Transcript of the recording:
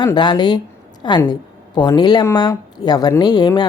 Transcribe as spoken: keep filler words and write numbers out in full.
రాలి అంది. పోనీలేమ్మా, ఎవరిని ఏమి.